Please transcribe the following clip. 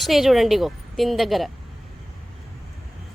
చూడండి ఇగో దీని దగ్గర.